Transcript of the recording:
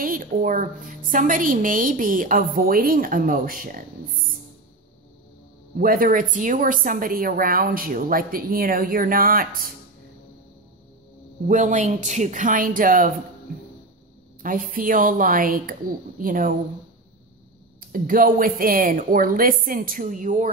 Or somebody may be avoiding emotions, whether it's you or somebody around you, like, you know, you're not willing to kind of, I feel like, you know, go within or listen to your